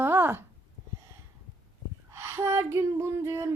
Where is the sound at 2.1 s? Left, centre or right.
Right.